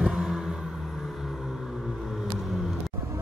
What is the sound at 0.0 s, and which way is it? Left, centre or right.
Vehicle, centre.